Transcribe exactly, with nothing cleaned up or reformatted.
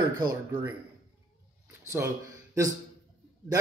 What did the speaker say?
Color green. So this.